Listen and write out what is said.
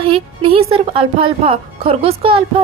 ही नहीं सिर्फ alpha alpha, खरगोश को अल्फा।